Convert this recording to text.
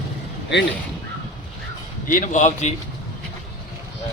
ఏంటి ఈయన బాబుజీ.